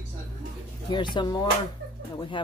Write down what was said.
Here's some more that we have.